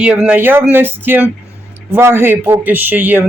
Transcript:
Є в наявності. Ваги поки що є в